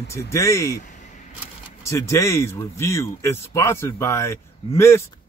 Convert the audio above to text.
Today's review is sponsored by Miss